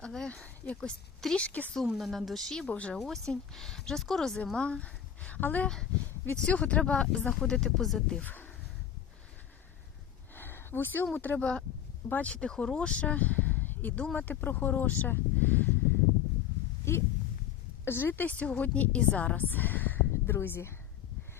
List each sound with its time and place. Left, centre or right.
0.0 s speech: centre
2.0 s speech: centre
3.0 s speech: centre; by 5.6 s left
5.6 s speech: centre
8.2 s speech: left
10.3 s a sound: left
11.1 s a woman's voice: left
12.3 s a woman's voice: centre
16.9 s a woman's voice: left